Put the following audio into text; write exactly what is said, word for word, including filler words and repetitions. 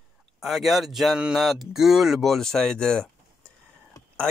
Agar jannat gul bo'lsaydi.